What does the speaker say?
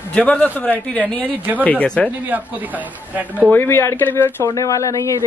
जबरदस्त वैरायटी रहनी है जी, जबरदस्त। ठीक है सर। जितनी भी आपको दिखाए रेड में कोई भी आर्टिकल भी छोड़ने वाला नहीं है।